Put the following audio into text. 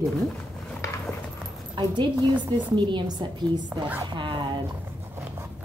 Didn't. I did use this medium set piece that had